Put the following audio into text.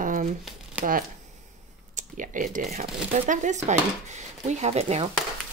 But yeah, it didn't happen. But that is fine. We have it now.